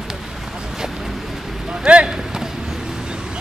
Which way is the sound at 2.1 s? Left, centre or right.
Centre.